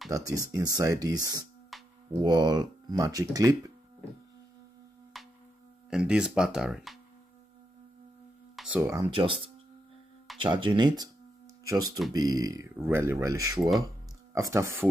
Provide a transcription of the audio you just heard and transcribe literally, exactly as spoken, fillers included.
That is inside this Wahl Magic Clip and this battery. So I'm just charging it just to be really, really sure. After full.